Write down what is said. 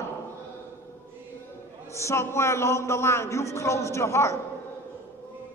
Somewhere along the line, you've closed your heart.